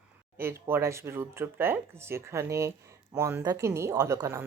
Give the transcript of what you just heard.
এরপর আসবে রুদ্রপ্রয়াগ, যেখানে মন্দাকিনী অলকানন্দা।